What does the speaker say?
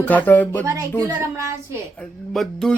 ખાતા હોય એમાં બધું રેગ્યુલર હમણાં છે. બધું.